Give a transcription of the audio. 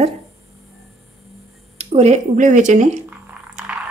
और ये उबले हुए चने।